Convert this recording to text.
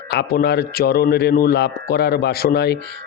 আপনার চরণ রেণু লাভ করার বাসনায়।